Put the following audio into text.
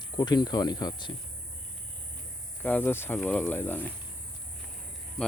কঠিন খাওয়ানি খাওয়াচ্ছে। কার ছাগল আল্লাহ জানে।